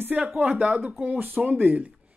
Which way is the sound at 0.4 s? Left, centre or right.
Right.